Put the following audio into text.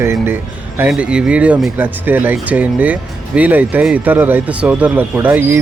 చేయండి. అండ్ ఈ వీడియో మీకు నచ్చితే లైక్ చేయండి. వీలైతే ఇతర రైతు సోదరులకు కూడా ఈ